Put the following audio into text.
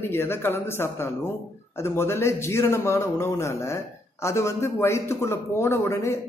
நீங்கள் எதை கலந்து சாப்பிட்டாலும் அது முதல்ல ஜீரணமான உணவுனால அது வந்து வயிற்றுக்குள்ளே போன உடனே.